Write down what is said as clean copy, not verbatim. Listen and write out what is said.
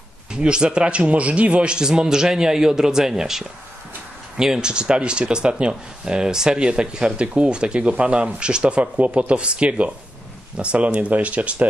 Już zatracił możliwość zmądrzenia i odrodzenia się. Nie wiem, czy czytaliście ostatnio serię takich artykułów takiego pana Krzysztofa Kłopotowskiego na Salonie 24.